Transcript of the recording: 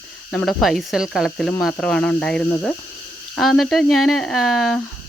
നമ്മുടെ ഫൈസൽ കളത്തിലും മാത്രമാണ് ഉണ്ടായിരുന്നത്. എന്നിട്ട് ഞാൻ.